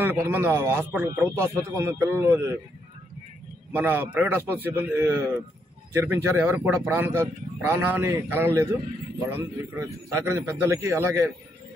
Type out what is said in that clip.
కొంతమంది హాస్పిటల్, ప్రభుత్వ ఆసుపత్రి, కొంతమంది పిల్లలు మన ప్రైవేట్ ఆసుపత్రి సిబ్బంది చేర్పించారు. ఎవరికి కూడా ప్రాణహాని కలగలేదు. వాళ్ళందరూ ఇక్కడ సహకరించిన పెద్దలకి అలాగే.